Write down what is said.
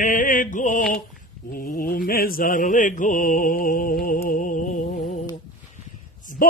Lego, u mezar lego.